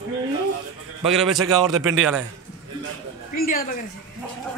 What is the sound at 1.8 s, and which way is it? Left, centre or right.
Speech, right.